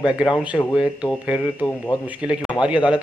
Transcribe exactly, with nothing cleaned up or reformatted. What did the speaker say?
Background से हुए तो फिर तो बहुत मुश्किल है कि हमारी अदालत।